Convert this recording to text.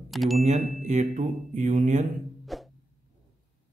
Union A2 union.